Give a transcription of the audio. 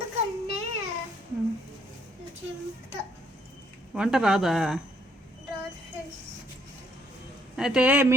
కన్నే చింపుతా. వంట రాదా? రాదు ఫ్రెండ్స్. అయితే మీ.